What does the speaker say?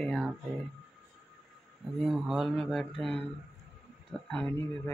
यहाँ पे अभी हम हॉल में बैठे हैं तो।